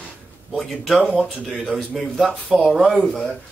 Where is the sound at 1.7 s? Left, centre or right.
Centre.